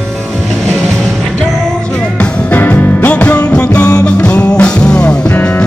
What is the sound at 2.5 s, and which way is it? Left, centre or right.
Music, left.